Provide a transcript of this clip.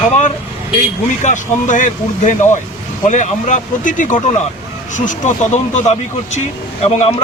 সবার এই ভূমিকা সন্দেহের ঊর্ধ্বে নয়। ফলে আমরা প্রতিটি ঘটনার সুষ্ঠু তদন্ত দাবি করছি এবং আমরা।